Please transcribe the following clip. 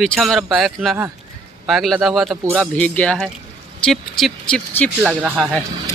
पीछे मेरा बैग ना, बैग लदा हुआ तो पूरा भीग गया है, chip chip chip chip लग रहा है।